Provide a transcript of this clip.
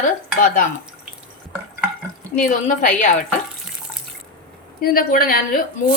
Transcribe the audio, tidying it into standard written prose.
ബദാം. ഇനി ഇതൊന്ന് ഫ്രൈ ആവട്ടെ. ഇതിന്റെ കൂടെ ഞാനൊരു 3